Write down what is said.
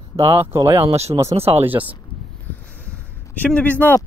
Daha kolay anlaşılmasını sağlayacağız. Şimdi biz ne yaptık?